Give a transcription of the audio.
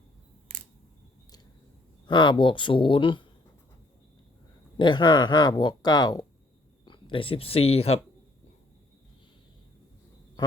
5บวก0ได้5 5บวก9ได้14ครับ